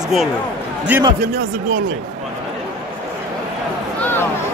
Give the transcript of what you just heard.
Golul. Ghima filmează golul.